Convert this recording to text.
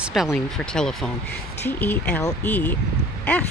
Spelling for telephone. T-E-L-E-F.